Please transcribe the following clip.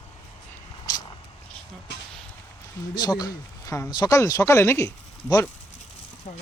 হ্যাঁ, সকালে নাকি ভোর।